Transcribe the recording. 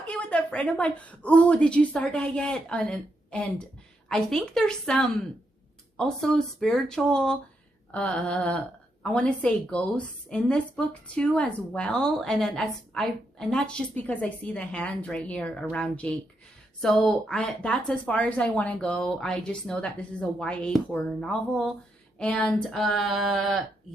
With a friend of mine, oh, did you start that yet? And I think there's some also spiritual, I want to say ghosts in this book too as well. And then that's just because I see the hand right here around Jake. So that's as far as I want to go. I just know that this is a YA horror novel. And